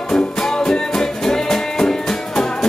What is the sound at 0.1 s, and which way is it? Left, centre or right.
Music, centre.